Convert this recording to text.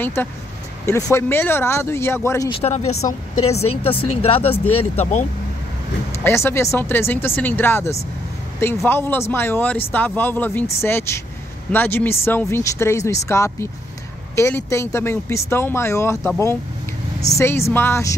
Ele foi melhorado e agora a gente tá na versão 300 cilindradas dele, tá bom? Essa versão 300 cilindradas tem válvulas maiores, tá? Válvula 27 na admissão, 23 no escape. Ele tem também um pistão maior, tá bom? 6 marchas.